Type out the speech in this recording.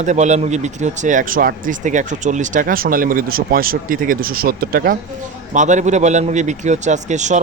Broiler মুরগি বিক্রি হচ্ছে 138 থেকে 140 টাকা, সোনালী মুরগি 265 থেকে 270 টাকা। মাদারীপুরে ব্রয়লার মুরগি বিক্রি হচ্ছে আজকে।